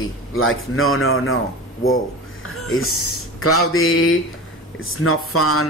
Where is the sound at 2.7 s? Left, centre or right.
Left.